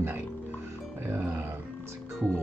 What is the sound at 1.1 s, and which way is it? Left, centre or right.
Speech, right.